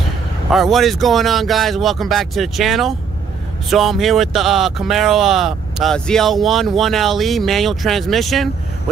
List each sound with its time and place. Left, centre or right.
0.5 s speech: centre